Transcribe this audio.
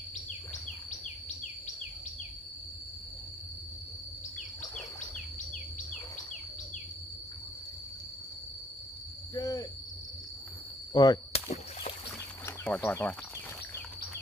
Ôi. Tỏi tỏi tỏi.